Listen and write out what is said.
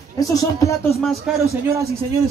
Estos son platos más caros, señoras y señores.